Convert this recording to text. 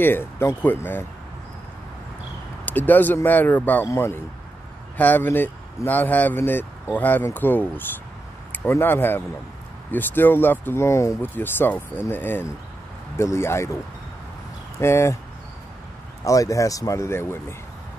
Yeah, don't quit, man. It doesn't matter about money. Having it, not having it, or having clothes, or not having them. You're still left alone with yourself in the end. Billy Idol. Yeah, I like to have somebody there with me.